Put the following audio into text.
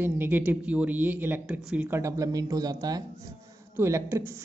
Negative की ओर ये electric field का डेवलपमेंट हो जाता है। तो इलेक्ट्रिक।